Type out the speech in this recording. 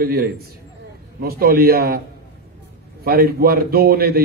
Di Renzi. Non sto lì a fare il guardone dei